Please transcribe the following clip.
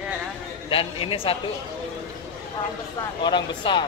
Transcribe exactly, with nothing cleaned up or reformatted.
Dan ini satu Orang besar. Orang besar.